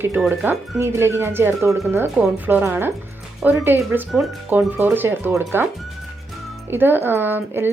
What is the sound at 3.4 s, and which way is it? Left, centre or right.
Speech, right.